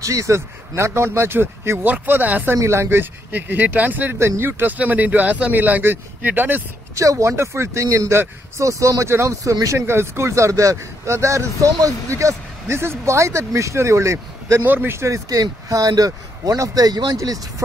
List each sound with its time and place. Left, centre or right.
0.0 s speech: right
2.5 s speech: right
7.0 s speech: right
14.6 s speech: right